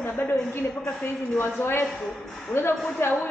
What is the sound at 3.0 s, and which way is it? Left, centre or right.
Speech, left.